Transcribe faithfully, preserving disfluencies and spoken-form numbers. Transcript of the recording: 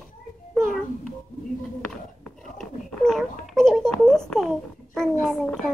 Meow. Meow. What did we get this day on the advent calendar?